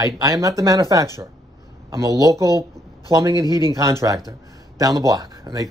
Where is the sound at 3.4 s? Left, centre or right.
Centre.